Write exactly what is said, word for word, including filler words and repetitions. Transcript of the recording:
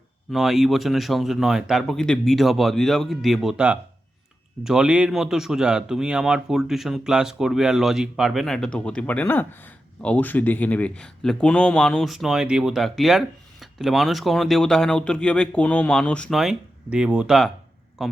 নয়, ই বচনের সংশ্লিষ্ট নয়। তারপর কিন্তু বিধবৎ, বিধব কি দেবতা। জলের মতো সোজা। তুমি আমার ফুল টিউশন ক্লাস করবে আর লজিক পারবে না, এটা তো হতে পারে না, অবশ্যই দেখে নেবে। তাহলে কোনো মানুষ নয় দেবতা, ক্লিয়ার? তাহলে মানুষ কখনো দেবতা হয় না, উত্তর কী হবে? কোনো মানুষ নয় দেবতা।